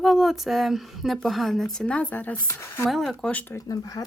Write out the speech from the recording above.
Це непогана ціна. Зараз мила коштують набагато.